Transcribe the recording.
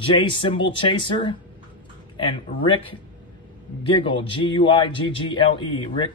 J Symbol Chaser, and Rick Guiggle, Guiggle, Rick.